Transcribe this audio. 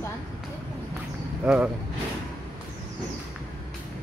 Ờ.